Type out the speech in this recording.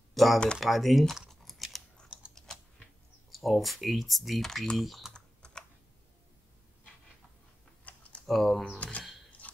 So I have a padding of 8 dp.